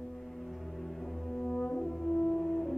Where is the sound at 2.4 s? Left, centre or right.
Centre.